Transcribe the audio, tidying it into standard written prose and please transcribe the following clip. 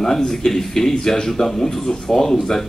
Análise que ele fez e ajuda muitos ufólogos a